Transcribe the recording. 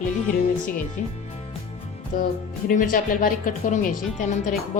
हिरवी मिरची घ्यायची. तर हिरवी मिरची आपल्याला बारीक कट करून घ्यायची. त्यानंतर एक.